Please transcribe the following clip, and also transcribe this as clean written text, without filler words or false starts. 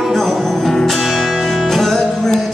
No, blood red.